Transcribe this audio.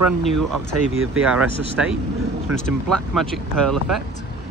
Brand new Octavia vRS Estate. It's finished in black magic pearl effect.